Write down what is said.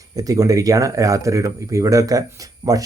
എത്തിക്കൊണ്ടിരിക്കുകയാണ് രാത്രിയിലും. ഇപ്പോൾ ഇവിടെയൊക്കെ.